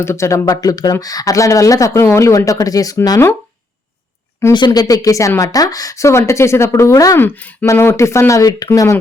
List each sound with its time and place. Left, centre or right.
0.0 s speech: left
0.5 s speech: left
4.5 s speech: left
7.2 s speech: left